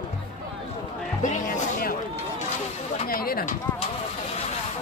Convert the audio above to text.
ใหญ่เด้อนั่น